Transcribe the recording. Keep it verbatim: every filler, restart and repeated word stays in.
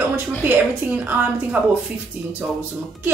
How much we pay everything in all? I think about fifteen thousand.